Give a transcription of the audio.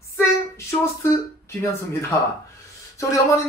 생 쇼호스트 김현수입니다. 자, 우리 어머님.